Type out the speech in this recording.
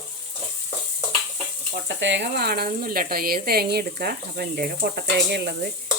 കൊട്ടത്തേങ്ങ വേണമെന്നില്ല കേട്ടോ, ഏത് തേങ്ങ എടുക്കുക. അപ്പോൾ എന്റെയൊക്കെ കൊട്ടത്തേങ്ങ ഉള്ളത്.